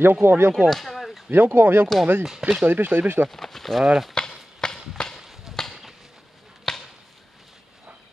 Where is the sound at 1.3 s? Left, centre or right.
Right.